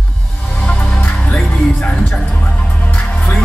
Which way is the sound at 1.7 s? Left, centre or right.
Centre.